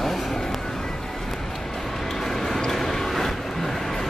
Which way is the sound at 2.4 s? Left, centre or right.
Centre.